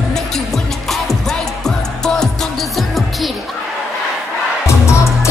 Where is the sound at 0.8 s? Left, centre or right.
Centre.